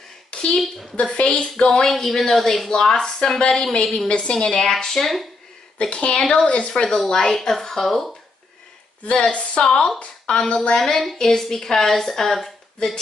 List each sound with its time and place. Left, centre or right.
0.3 s a sound: centre
0.9 s a woman's voice: left; by 5.3 s centre
5.8 s a woman's voice: left; by 8.1 s centre
9.0 s a woman's voice: left
10.8 s a woman's voice: centre